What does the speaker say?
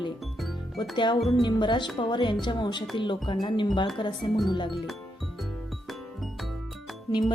व त्यावरून निंबराज पवार यांच्या वंशातील लोकांना निंबाळकर असे म्हणू लागले.